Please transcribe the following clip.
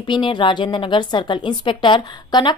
ने Rajendra Nagar circle inspector कनक।